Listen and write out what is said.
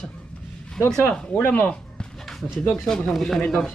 Dogs, oh, ulam mo. Si Dogs, oh, gustong gusto ni Dogs.